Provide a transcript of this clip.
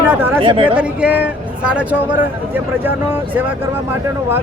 ધારાસભ્ય તરીકે 6.5 વર્ષ જે પ્રજાનો સેવા કરવા માટેનો.